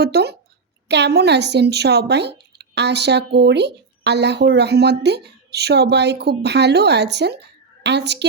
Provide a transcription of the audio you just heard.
কেমন আছেন সবাই? আশা করি আল্লাহর রহমতে সবাই খুব ভালো আছেন। আজকে।